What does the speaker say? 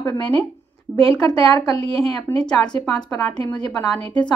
पे मैंने बेल कर तैयार कर लिए हैं अपने 4 से 5 पराठे मुझे बनाने थे।